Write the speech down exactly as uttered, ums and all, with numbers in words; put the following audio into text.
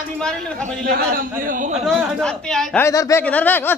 बीमारी ले समझ ले। इधर फेंक, इधर फेंक।